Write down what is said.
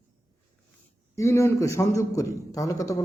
Union করে সংযোগ করি, তাহলে কত?